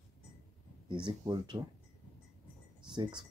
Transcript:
is equal to 6.